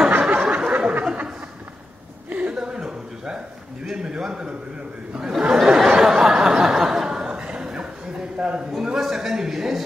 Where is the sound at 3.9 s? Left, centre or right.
Centre.